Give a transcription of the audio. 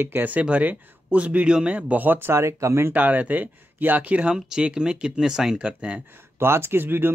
कैसे भरे, उस वीडियो में बहुत सारे कमेंट आ रहे थे कि आखिर हम चेक में कितने साइन करते हैं। तो आज की इस वीडियो।